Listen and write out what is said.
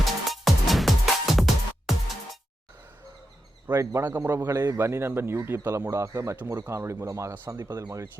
Right, வணக்கம் உறவுகளே. வன்னி நண்பன் யூடியூப் தளமூடாக மற்றும் ஒரு காணொலி மூலமாக சந்திப்பதில் மகிழ்ச்சி.